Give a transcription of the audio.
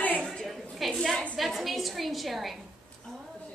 Okay, that's me screen sharing.